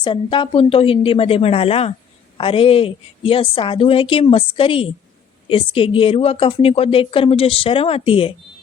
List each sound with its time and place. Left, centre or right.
0.0 s speech: left